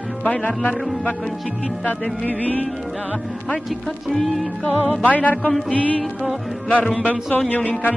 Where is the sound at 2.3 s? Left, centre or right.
Left.